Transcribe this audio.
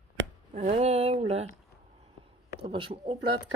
Hola. Dat was mijn oplaadkabel.